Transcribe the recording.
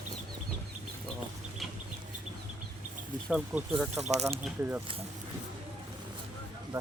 তো বিশাল কচুর একটা বাগান হতে যাচ্ছে।